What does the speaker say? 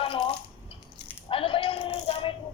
Ano? Ano ba yung gamit mo?